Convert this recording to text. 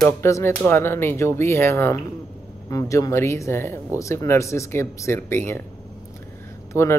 Doctors ने तो आना नहीं, जो भी है, हम जो मरीज़ हैं वो सिर्फ नर्सेस के सिर पे ही हैं। तो वो।